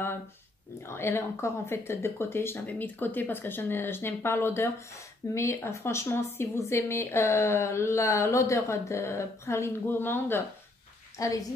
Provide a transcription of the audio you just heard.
Elle est encore en fait de côté. Je l'avais mis de côté parce que je n'aime pas l'odeur. Mais franchement, si vous aimez l'odeur de praline gourmande, allez-y.